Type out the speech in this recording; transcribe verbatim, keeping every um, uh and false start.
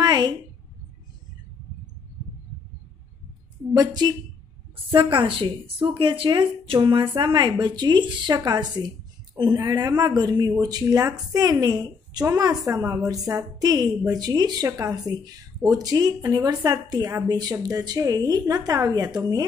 બચી શકાશે. શું કે છે? ચોમાસામાંય બચી શકાશે. ઉનાળામાં ગરમી ઓછી લાગશે ને ચોમાસામાં વરસાદથી બચી શકાશે. ઓછી અને વરસાદથી, આ બે શબ્દ છે એ નહોતા આવ્યા, તો મેં.